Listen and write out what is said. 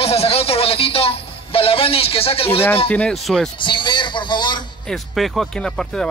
Vamos a sacar otro boletito. Balabanis, que saque el boleto. Y vean, tiene su sin ver, por favor. Espejo aquí en la parte de abajo.